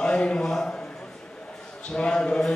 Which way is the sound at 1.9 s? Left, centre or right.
Centre.